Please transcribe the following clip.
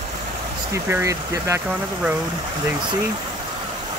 Steep area to get back onto the road. There you see.